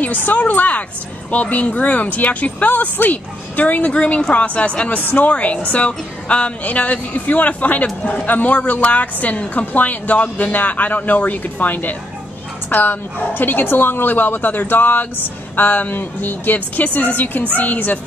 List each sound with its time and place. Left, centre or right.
0.0 s a woman's voice: left